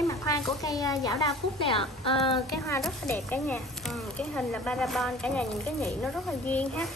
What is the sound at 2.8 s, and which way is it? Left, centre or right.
Speech, centre.